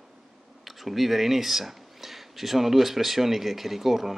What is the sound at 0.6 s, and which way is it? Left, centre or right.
Speech, centre.